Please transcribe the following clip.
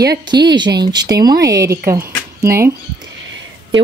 E aqui, gente, tem uma érica, né? Eu